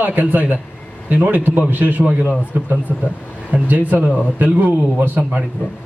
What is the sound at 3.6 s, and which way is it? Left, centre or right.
Speech, right.